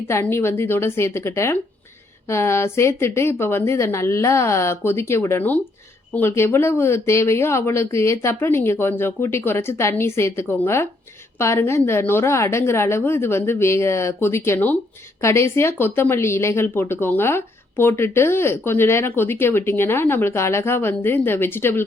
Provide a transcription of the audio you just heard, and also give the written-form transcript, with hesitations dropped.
தண்ணி வந்து இதோட சேர்த்துக்கிட்டேன். சேர்த்துட்டு இப்போ வந்து இதை நல்லா கொதிக்க விடணும். உங்களுக்கு எவ்வளவு தேவையோ அவ்வளோக்கு ஏற்றாப்புல நீங்கள் கொஞ்சம் கூட்டி குறைச்சி தண்ணி சேர்த்துக்கோங்க. பாருங்கள், இந்த நுரை அடங்குற அளவு இது வந்து கொதிக்கணும். கடைசியாக கொத்தமல்லி இலைகள் போட்டுக்கோங்க. போட்டுட்டு கொஞ்ச நேரம் கொதிக்க விட்டிங்கன்னா நம்மளுக்கு அழகாக வந்து இந்த வெஜிடபிள்.